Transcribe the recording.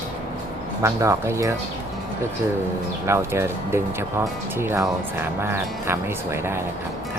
บางดอกก็เยอะ ก็คือเราจะดึงเฉพาะที่เราสามารถทำให้สวยได้นะครับ